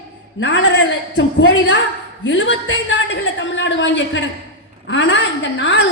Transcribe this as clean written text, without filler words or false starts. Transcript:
4.5 லட்சம் கோடி தான் 75 ஆண்டுகள்ல தமிழ்நாடு வாங்கிய கடன். ஆனா இந்த 4